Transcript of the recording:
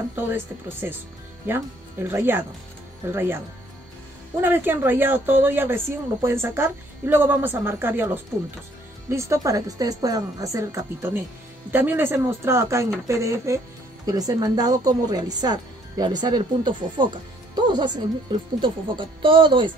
Todo este proceso, ¿ya? El rayado, el rayado. Una vez que han rayado todo, ya recién lo pueden sacar y luego vamos a marcar ya los puntos. Listo, para que ustedes puedan hacer el capitoné. Y también les he mostrado acá en el PDF que les he mandado cómo realizar el punto fofoca. Todos hacen el punto fofoca, todo es.